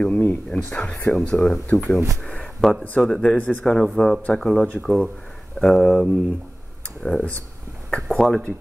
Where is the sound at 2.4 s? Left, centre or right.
Centre.